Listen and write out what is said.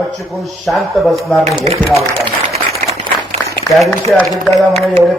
बच्चू कडू शांत बसणार नाही, हे तुम्हाला सांगतो. त्या दिवशी अजितदादा म्हणे एवढे.